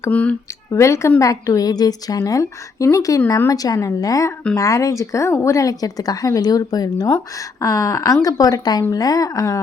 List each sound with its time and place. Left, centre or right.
0.1 s speech: centre
0.7 s a woman's voice: left
7.3 s speech: left